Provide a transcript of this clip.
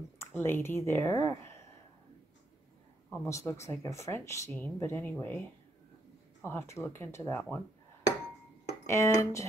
Lady there. Almost looks like a French scene, but anyway, I'll have to look into that one. And